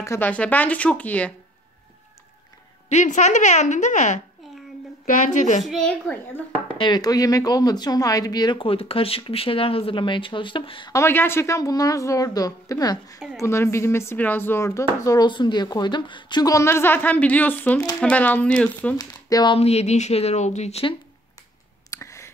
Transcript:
Arkadaşlar bence çok iyi. Değil mi? Sen de beğendin değil mi? Beğendim. Bunu Bence de. şuraya koyalım. Evet, o yemek olmadığı için onu ayrı bir yere koyduk. Karışık bir şeyler hazırlamaya çalıştım. Ama gerçekten bunlar zordu, değil mi? Evet. Bunların bilinmesi biraz zordu. Zor olsun diye koydum. Çünkü onları zaten biliyorsun. Evet. Hemen anlıyorsun. Devamlı yediğin şeyler olduğu için.